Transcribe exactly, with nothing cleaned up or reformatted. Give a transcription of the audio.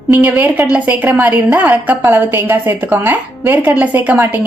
நீங்கள் வேர்க்கடலை சேர்க்குற மாதிரி இருந்தால் அரை கப் அளவு தேங்காய் சேர்த்துக்கோங்க. வேர்க்கடலை சேர்க்க மாட்டீங்க.